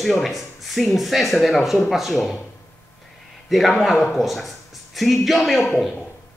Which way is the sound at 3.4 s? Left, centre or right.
Centre.